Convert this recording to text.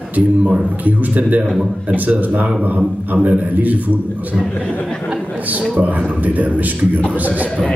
Det er en møg. Kan I huske den der, hvor han sidder og snakker med ham der, der er lige så fuld, og så spørger han om det der med skyerne, og så spørger